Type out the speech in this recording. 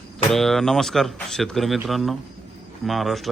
तर नमस्कार शेतकरी मित्रांनो, महाराष्ट्र.